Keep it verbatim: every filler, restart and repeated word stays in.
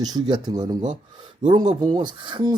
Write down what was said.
줄기 같은 거 이런 거 이런 거 보면 항상.